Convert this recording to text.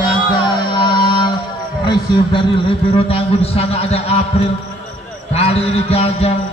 Gagal. Receive dari libero tangguh di sana ada April. Kali ini gagal.